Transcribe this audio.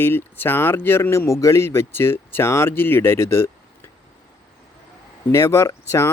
ചാർജറിന് മുകളിൽ വെച്ച് ചാർജിലിടരുത്. നെവർ.